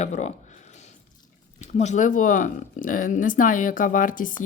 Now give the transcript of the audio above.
Євро. Можливо, не знаю, яка вартість.